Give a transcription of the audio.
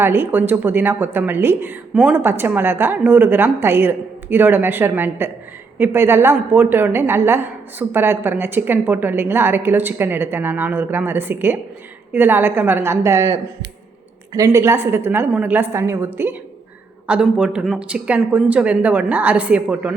கொஞ்சம் புதினா, கொத்தமல்லி, 3 பச்சை மிளகா, 100 கிராம் தயிர், இதோட மெஷர்மெண்ட்டு. இப்போ இதெல்லாம் போட்ட உடனே நல்லா சூப்பராக இருக்கு பாருங்கள். சிக்கன் போட்டோம் இல்லைங்களா, 1/2 கிலோ சிக்கன் எடுத்தேன் நான் 400 கிராம் அரிசிக்கு. இதில் அளக்க பாருங்கள், அந்த 2 கிளாஸ் எடுத்ததுனால 3 கிளாஸ் தண்ணி ஊற்றி அதுவும் போட்டுடணும். சிக்கன் கொஞ்சம் வெந்த உடனே அரிசியை போட்டோன்னா.